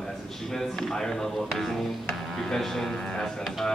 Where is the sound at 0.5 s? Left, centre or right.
Centre.